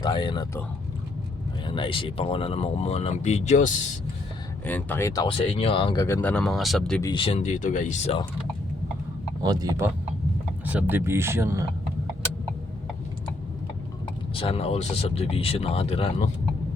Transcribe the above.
Tayo na to. Ayan, naisipan ko na naman kumuha ng videos. And pakita ko sa inyo ang gaganda ng mga subdivision dito, guys. Oh, oh, di ba? Subdivision. Sana all sa subdivision nakatira, no?